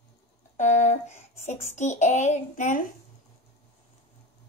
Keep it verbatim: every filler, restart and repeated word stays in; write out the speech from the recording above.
Uh, sixty-eight, then.